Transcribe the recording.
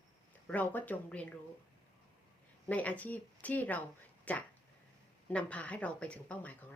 เราก็จงเรียนรู้ ในอาชีพที่เราจะ นำพาให้เราไปถึงเป้าหมายของเรา